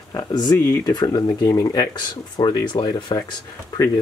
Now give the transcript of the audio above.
Z, different than the Gaming X for these light effects.